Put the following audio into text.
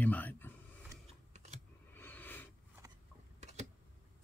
Mate.